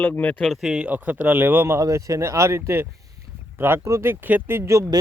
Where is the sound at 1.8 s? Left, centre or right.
Right.